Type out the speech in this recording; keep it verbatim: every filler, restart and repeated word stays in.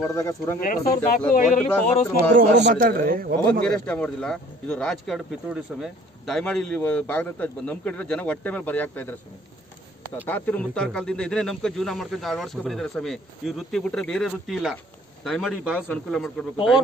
ಹೊಡೆದಾಗ ಸುರಂಗ ಒಬ್ರು ಮಾತಾಡ್ರಿ. ಅವಾಗ K R S dam ಹೊಡೆದಿಲ್ಲ. ಇದು ರಾಜಕಾರಣ ಪಿತೂರಿ ಸ್ವಾಮಿ. ದಯಮಾಡಿ ಇಲ್ಲಿ ಭಾಗದಂತ ನಮ್ ಕಡೆ ಜನ ಹೊಟ್ಟೆ ಮೇಲೆ ಬರಿ ಆಗ್ತಾ ಇದ್ದಾರೆ ಸ್ವಾಮಿ. ತಾತಿರು ಮುತ್ತಾರ ಕಾಲದಿಂದ ಇದನ್ನೇ ನಂಬಿಕೆ ಜೀವನ ಮಾಡ್ಕೊಂಡು ಅಳವಡಿಸ್ಕೊಂಡ್ ಬಂದಿದ್ದಾರೆ ಸ್ವಾಮಿ. ಈ ವೃತ್ತಿ ಬಿಟ್ರೆ ಬೇರೆ ವೃತ್ತಿ ಇಲ್ಲ. ದಯಮಾಡಿ ಈ ಭಾಗಕ್ಕೆ ಅನುಕೂಲ ಮಾಡ್ಕೊಡ್ಬೇಕು.